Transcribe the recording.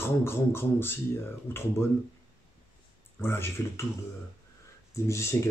Grand, grand, grand aussi au trombone. Voilà, j'ai fait le tour des musiciens.